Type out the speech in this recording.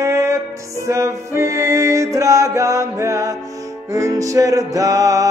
Să fii, draga mea, în cer.